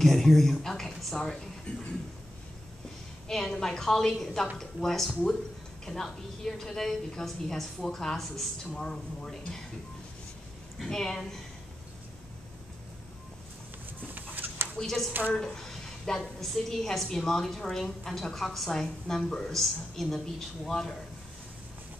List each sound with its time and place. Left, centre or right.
0.0 s speech: centre
1.7 s a sound: left
3.3 s a woman's voice: centre
10.8 s a woman's voice: centre
14.1 s a sound: right
14.8 s a woman's voice: centre